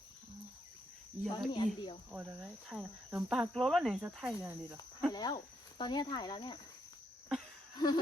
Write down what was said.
ช้อนมีอันเดียว โอ้ได้ไทยนะน้ำปลากลัวแล้วเนี่ยจะไทยเลยนี่เหรอ ถ่ายแล้ว ตอนเนี้ยถ่ายแล้วเนี่ย